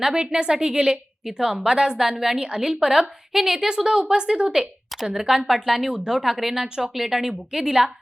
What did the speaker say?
भेटण्यासाठी गेले. तिथं अंबादास दानवे आणि अनिल परब हे नेते सुद्धा उपस्थित होते. चंद्रकांत पाटलांनी उद्धव ठाकरेंना चॉकलेट आणि बुके दिला.